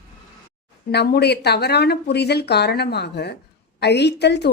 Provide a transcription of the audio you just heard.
நம்முடைய தவறான புரிதல் காரணமாக அழித்தல்.